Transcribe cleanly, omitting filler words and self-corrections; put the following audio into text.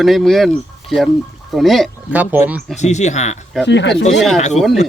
ในมือเขียนตัวนี้ ครับผม 445 ครับ เป็น 450 นี่